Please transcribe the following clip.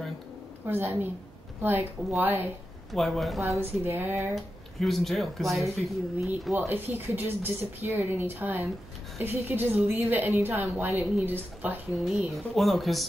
What does that mean? Like, why? Why what? Why was he there? He was in jail because he's a thief. Why did he leave? Well, if he could just disappear at any time, if he could just leave at any time, why didn't he just fucking leave? Well, no, because